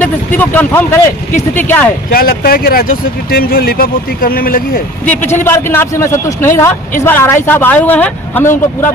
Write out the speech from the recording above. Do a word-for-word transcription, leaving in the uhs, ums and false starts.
स्थिति को कंफर्म करे कि स्थिति क्या है। क्या लगता है कि राजस्व की टीम जो लिपापोती करने में लगी है? जी, पिछली बार के नाप से मैं संतुष्ट नहीं था। इस बार आर आई साहब आए हुए हैं, हमें उनको पूरा।